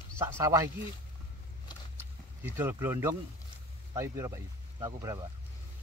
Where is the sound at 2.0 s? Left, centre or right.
Centre.